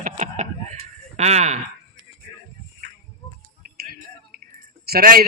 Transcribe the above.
ಹಾ ಸರ.